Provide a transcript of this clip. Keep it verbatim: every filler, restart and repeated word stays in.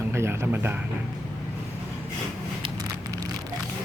สังขยาธรรมดานะ